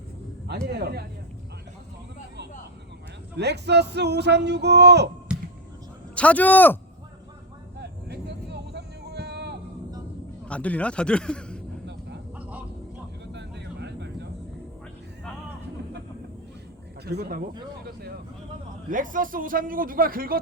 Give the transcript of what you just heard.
아니래요. 렉서스 5365. 차주! 렉서스 5365요. 안 들리나 다들? 아, 긁었다고? 렉서스 5365 누가 긁었?